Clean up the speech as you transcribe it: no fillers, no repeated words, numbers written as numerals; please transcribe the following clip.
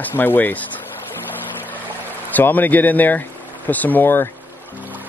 My waist. So I'm gonna get in there, put some more.